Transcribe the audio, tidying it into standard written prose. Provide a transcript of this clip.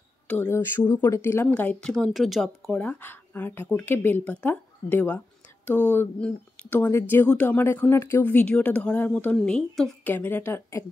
তো শুরু করে দিলাম গায়ত্রী মন্ত্র জপ করা আর ঠাকুরকে বেলপাতা দেওয়া। তো তোমাদের যেহেতু আমার এখন আর কেউ ভিডিওটা ধরার মতন নেই, তো ক্যামেরাটা।